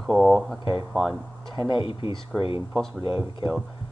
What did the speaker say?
Core, okay, fine. 1080p screen, possibly overkill.